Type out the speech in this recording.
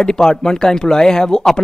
Department का employ है वो अपना।